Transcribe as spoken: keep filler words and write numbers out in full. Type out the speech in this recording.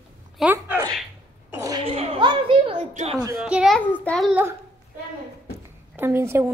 ¿Eh? Bueno, sí, quiero asustarlo. También según.